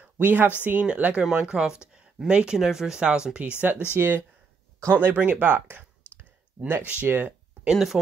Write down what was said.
We have seen LEGO Minecraft make an over 1,000 piece set this year. Can't they bring it back next year in the form